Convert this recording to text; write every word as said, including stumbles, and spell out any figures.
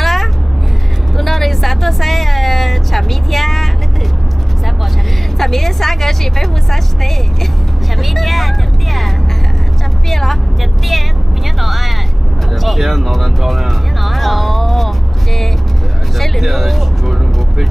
Tụi nó đi xã tôi sẽ chả mi thia, chả mi thia xã cái gì phải mua xã tê. Chả mi thia, chả tia, chả tia là chả tia, mình nhớ nó à. Chả tia nó đang cho nè. Ồ, chị sẽ luyện.